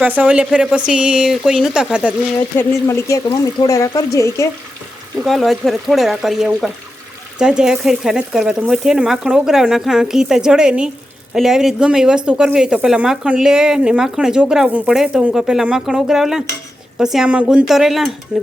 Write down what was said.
પાછા ઓલે ફેરે પછી કોઈ નહોતા ખાધા. મેં આજ ફેર નિર્મલી કહે કે મમ્મી થોડેરા કરજે એ કે. હું કહું હાલો આજ ફેરે થોડેરા કરીએ. હું કહું જાજા ખરખા નથી કરવા. તો મોથી ને માખણ ઓગરાવ નાખા, ઘી તો જડે નહીં. એટલે આવી રીતે ગમે એ વસ્તુ કરવી હોય તો પહેલાં માખણ લે ને માખણ જ ઓગરાવવું પડે. તો હું કહું પહેલાં માખણ ઓગરાવલા, પછી આમાં ગુંતરેલા ને.